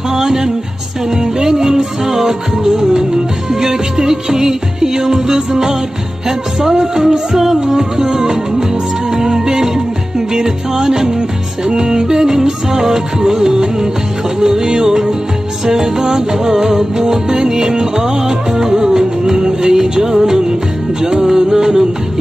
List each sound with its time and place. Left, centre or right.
0.1 s music: centre
14.4 s music of bollywood: right
15.6 s music: centre